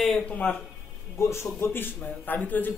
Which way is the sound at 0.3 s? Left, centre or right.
Left.